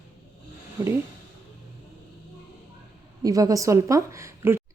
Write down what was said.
ನೋಡಿ, ಇವಾಗ ಸ್ವಲ್ಪ.